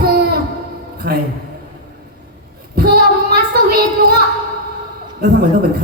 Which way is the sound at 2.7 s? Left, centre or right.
Right.